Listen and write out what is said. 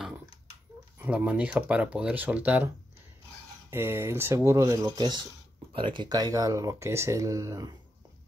La manija para poder soltar el seguro de lo que es para que caiga lo que es el.